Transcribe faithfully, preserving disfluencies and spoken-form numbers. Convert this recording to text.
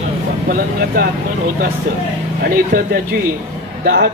पलंगाचं आगमन होत असतं आणि इथं त्याची दहा.